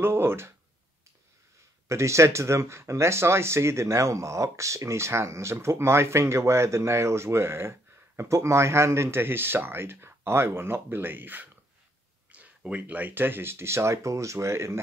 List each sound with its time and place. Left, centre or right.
0.0 s speech: right
1.9 s speech: right